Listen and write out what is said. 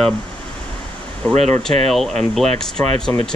A redder tail and black stripes on the